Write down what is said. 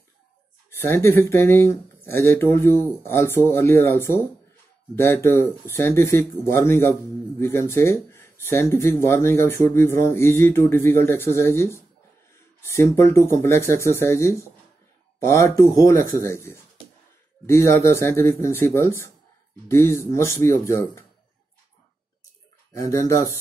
Scientific training, as I told you also earlier also, that scientific warming up, we can say, scientific warming up should be from easy to difficult exercises, simple to complex exercises, part to whole exercises. These are the scientific principles. These must be observed. And then the